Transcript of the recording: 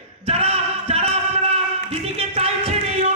যারা যারা আপনারা দিদিকে চাইছেন এই।